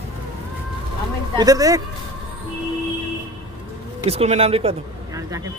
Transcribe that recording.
इधर देख, स्कूल में नाम लिखवा दो।